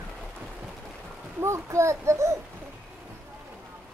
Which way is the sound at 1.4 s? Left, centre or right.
Right.